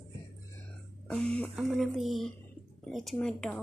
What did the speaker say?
I'm gonna be letting my dog.